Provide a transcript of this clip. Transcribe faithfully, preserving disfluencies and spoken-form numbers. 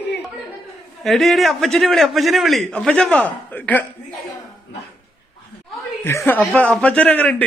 എടി എടി, അപ്പച്ചനെ വിളി, അപ്പച്ചനെ വിളി, അപ്പച്ചമ്മ. അപ്പ അപ്പച്ചനങ്ങനെ ഉണ്ട്.